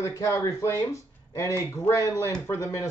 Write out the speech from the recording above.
The Calgary Flames and a Granlund for the Minnesota.